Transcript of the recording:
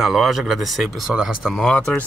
Na loja, agradecer o pessoal da Rasta Motors.